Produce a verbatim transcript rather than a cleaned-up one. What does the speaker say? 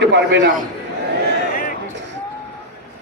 পারবে না।